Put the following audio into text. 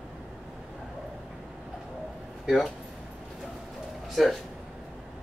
Heel. Sit.